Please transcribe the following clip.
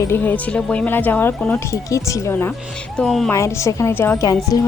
Ready হয়েছিল। বইমেলা যাওয়ার কোনো ঠিকই ছিল না, তো মায়ের সেখানে যাওয়া ক্যান্সেল।